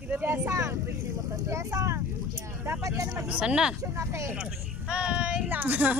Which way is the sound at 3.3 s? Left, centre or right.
Centre.